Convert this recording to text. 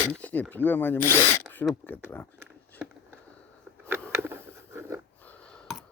Nic nie piłem, a nie mogę w śrubkę trafić.